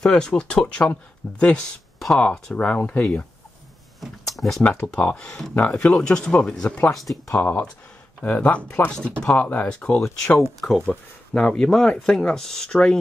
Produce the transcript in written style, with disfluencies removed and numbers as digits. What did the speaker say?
First we'll touch on this part around here, this metal part. Now if you look just above it, there's a plastic part. That plastic part there is called a choke cover. Now you might think that's a strange